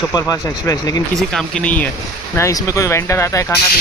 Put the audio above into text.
Superfast express, लेकिन किसी काम की नहीं है ना। इसमें कोई वेंडर आता है खाना।